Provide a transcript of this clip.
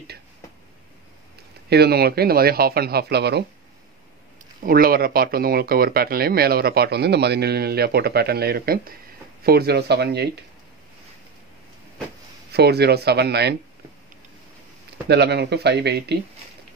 இது வந்து உங்களுக்கு இந்த மாதிரி ஹாஃப் அண்ட் ஹாஃபில் வரும். உள்ளே வர்ற பார்ட் வந்து உங்களுக்கு ஒரு பேட்டர்ன்லேயும், மேலே வர்ற பார்ட் வந்து இந்த மாதிரி நெல்லி நெல்லியாக போட்ட பேட்டர்ன்லேயும் இருக்குது. 4078, 4079. இதெல்லாமே உங்களுக்கு 580.